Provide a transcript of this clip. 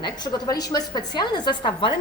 Przygotowaliśmy specjalny zestaw.